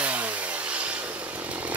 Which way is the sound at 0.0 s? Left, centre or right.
Centre.